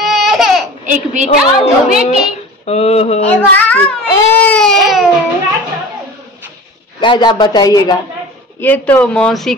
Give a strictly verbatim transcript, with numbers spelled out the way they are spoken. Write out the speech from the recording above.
एक बेटा दो बेटी। ओहो गाइस आप बताइएगा, ये तो मौसी।